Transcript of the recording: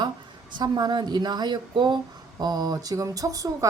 3만원 인하하였고 지금 촉수가.